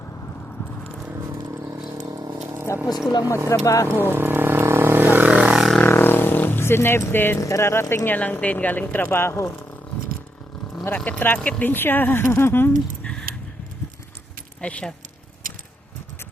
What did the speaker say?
Tapos ko lang magtrabaho. Tapos, si Neb din, kararating niya lang din galing trabaho. Raket-raket din siya. Ay siya.